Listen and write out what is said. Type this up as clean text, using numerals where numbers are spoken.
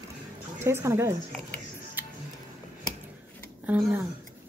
Tastes kind of good. I don't know.